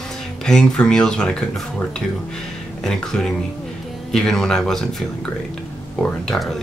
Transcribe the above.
Paying for meals when I couldn't afford to, and including me, even when I wasn't feeling great or entirely.